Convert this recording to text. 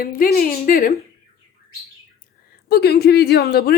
Deneyin derim. Bugünkü videomda buraya.